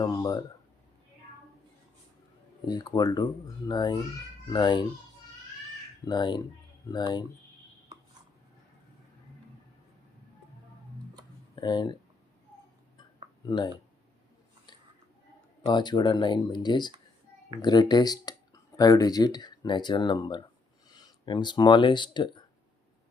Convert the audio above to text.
Number is equal to 9 9 9 9 and 9. पाच वेळा 9 म्हणजेच greatest five digit natural number and smallest.